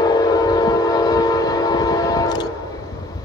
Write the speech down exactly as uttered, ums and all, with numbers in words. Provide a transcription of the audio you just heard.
(no speech)